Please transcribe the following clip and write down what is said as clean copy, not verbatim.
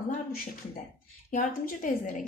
Bu şekilde. Yardımcı bezlere